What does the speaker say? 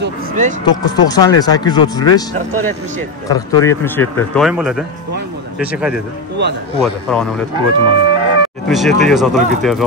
35 990 835 44 77. 44 77. Doim bo'ladi. Doim bo'ladi. Eshik qayerda edi? Quvada. Quvada, Farg'ona viloyati Quva tumani. 77 ga sotilib ketyapti.